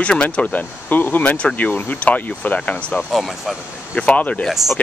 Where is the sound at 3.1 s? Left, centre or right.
Centre.